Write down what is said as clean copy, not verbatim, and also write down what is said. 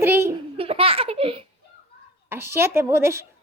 А ще ти будеш.